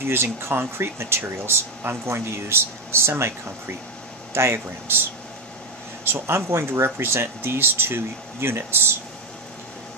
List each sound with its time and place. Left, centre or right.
0.0 s speech: right
6.2 s speech: right